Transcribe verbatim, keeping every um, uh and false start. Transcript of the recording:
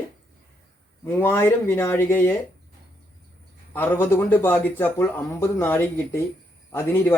മൂവായിരം വിനാഴികയെ അറുപത് കൊണ്ട് ഭാഗിച്ചപ്പോൾ അമ്പത് നാഴിക കിട്ടി. അതിന്.